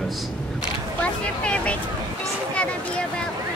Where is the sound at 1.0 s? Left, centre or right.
Left.